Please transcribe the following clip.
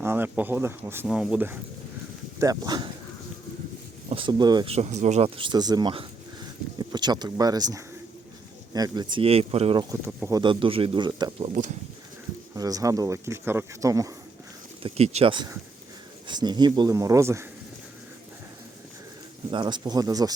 Але погода в основному буде тепла. Особливо, якщо зважати, що це зима і початок березня. Як для цієї пори року, то погода дуже і дуже тепла буде. Вже згадували кілька років тому в такий час сніги були, морози. Зараз погода зовсім.